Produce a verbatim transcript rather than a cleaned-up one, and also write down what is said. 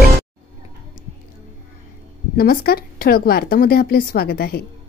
नमस्कार, ठळक वार्तामध्ये आपले स्वागत आहे.